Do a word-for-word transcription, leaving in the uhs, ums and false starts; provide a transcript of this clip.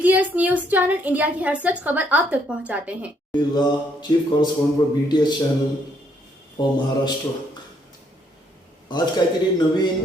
T S news channel India की हर सच खबर आप तक पहुंचाते हैं। Chief correspondent for B T S channel for Maharashtra. आज काहीतरी नवीन.